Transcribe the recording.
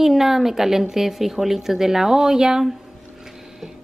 Me calenté frijolitos de la olla.